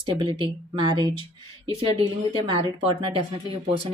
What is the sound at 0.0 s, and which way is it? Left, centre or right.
Speech, centre.